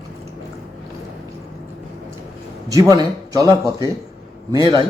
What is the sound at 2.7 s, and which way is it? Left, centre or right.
Speech, centre.